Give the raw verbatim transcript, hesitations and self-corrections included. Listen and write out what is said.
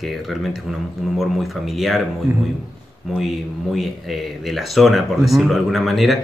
Que realmente es un, un humor muy familiar, muy, muy, muy, muy eh, de la zona, por decirlo de alguna manera.